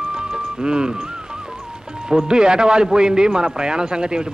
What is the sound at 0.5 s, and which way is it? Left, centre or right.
Speech, right.